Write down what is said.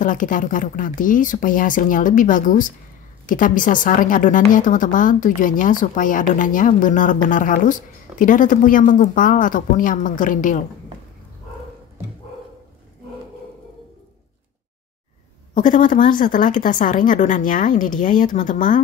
Setelah kita aduk-aduk nanti supaya hasilnya lebih bagus, kita bisa saring adonannya teman-teman. Tujuannya supaya adonannya benar-benar halus, tidak ada tepung yang menggumpal ataupun yang menggerindil. Oke teman-teman, setelah kita saring adonannya, ini dia ya teman-teman.